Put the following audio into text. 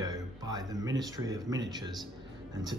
By the Ministry of Miniatures, and